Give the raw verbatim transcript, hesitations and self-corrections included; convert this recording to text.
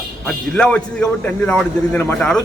ఆ జిల్లా వచ్చింది కాబట్టి అన్ని రావడం జరిగింది అనమాట. ఆ రోజు.